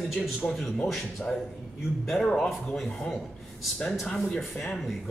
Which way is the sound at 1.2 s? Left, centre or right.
Left.